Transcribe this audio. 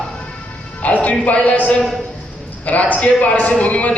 आज तुम्ही पाहिलं असेल, राजकीय पार्श्वभूमीमध्ये.